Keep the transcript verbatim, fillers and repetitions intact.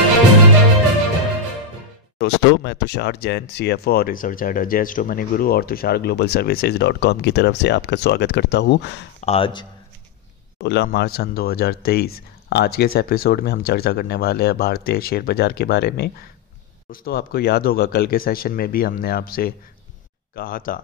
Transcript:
दोस्तों, मैं Tushar Jain, C F O और research head Ajay astro money गुरु और Tushar global services dot com की तरफ से आपका स्वागत करता हूँ। आज सोलह मार्च सन दो हज़ार तेईस। आज के इस एपिसोड में हम चर्चा करने वाले हैं भारतीय शेयर बाज़ार के बारे में। दोस्तों, आपको याद होगा कल के सेशन में भी हमने आपसे कहा था।